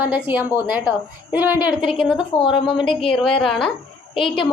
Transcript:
ചെയ്യാൻ പോകുന്നത് കേട്ടോ. ഇതിനു വേണ്ടി എടുത്തിരിക്കുന്നത് 4 mm ഗിയർ വയറാണ്. 8 mm.